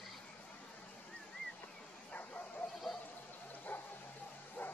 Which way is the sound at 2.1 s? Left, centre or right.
Left.